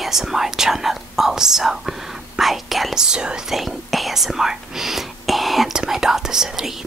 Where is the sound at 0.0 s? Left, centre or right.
Centre.